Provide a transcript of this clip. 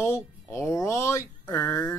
All right,